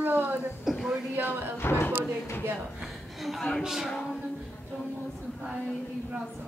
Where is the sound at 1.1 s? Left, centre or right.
Right.